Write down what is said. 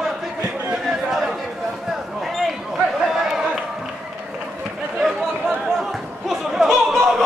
Go, go, go!